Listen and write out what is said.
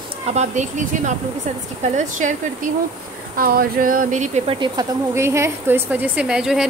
अब आप देख लीजिए, मैं आप लोगों के साथ इसकी कलर्स शेयर करती हूँ। और मेरी पेपर टेप ख़त्म हो गई है तो इस वजह से मैं जो है।